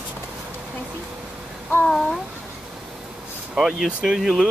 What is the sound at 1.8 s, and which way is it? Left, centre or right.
Speech, centre.